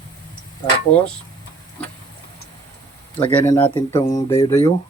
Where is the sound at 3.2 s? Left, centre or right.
Centre.